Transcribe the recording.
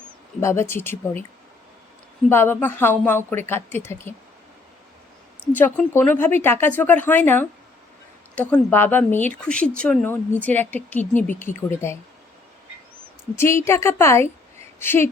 বাবা চিঠি পড়ে। বাবা মা হাউমাউ করে কাঁদতে থাকে। যখন কোনোভাবেই টাকা জোগাড় হয় না, তখন বাবা মেয়ের খুশির জন্য নিজের একটা কিডনি বিক্রি করে দেয়। যেই টাকা পায় সেই।